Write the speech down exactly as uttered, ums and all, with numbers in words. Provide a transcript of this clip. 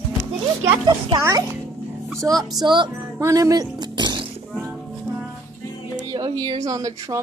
Did you get this guy? Sup, sup? My name is... Yo, yo, here's on the Trump.